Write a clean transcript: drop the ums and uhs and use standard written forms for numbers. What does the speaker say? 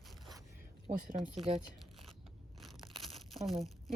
Ось прям сидять. А ну.